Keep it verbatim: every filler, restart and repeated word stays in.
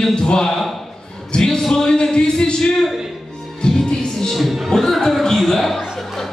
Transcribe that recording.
Два. Две с половиной тысячи. Три тысячи. Вот это торги, да?